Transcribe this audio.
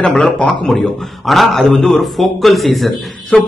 நம்மளால பார்க்க முடியும். ஆனா அது வந்து ஒரு focal Caesar. So